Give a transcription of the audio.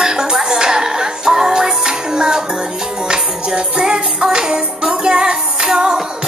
Buster. Always talking about what he wants and just sits on his broke ass. So.